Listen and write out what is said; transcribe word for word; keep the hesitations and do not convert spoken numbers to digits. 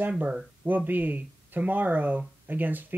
December will be tomorrow against